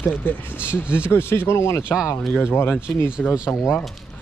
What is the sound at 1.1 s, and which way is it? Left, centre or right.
Speech, left.